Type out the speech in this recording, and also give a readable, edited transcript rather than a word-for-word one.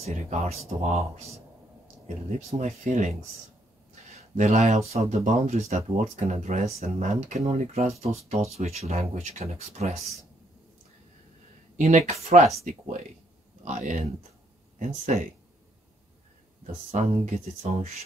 In regards to ours, it leaves my feelings. They lie outside the boundaries that words can address, and man can only grasp those thoughts which language can express. In a ekphrastic way, I end and say, the sun gets its own.